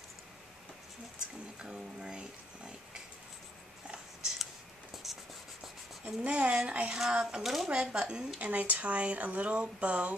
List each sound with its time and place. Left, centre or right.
1.6 s speech: centre
3.8 s a sound: centre
5.0 s writing: centre
6.2 s speech: right
7.0 s speech: centre
7.7 s speech: centre
8.4 s speech: right